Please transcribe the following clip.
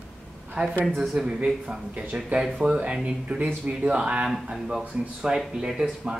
Hi friends, this is Vivek from Gadget Guide for you, and in today's video I am unboxing Swipe latest smart